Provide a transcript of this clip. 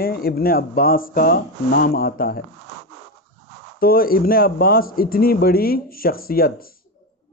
इब्न अब्बास का नाम आता है। तो इब्न अब्बास इतनी बड़ी शख्सियत।